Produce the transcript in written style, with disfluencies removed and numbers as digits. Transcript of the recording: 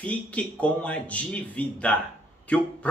Fique com a dívida, que o